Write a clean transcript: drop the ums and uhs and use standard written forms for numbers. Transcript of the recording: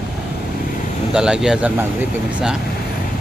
Bentar lagi azan maghrib pemirsa.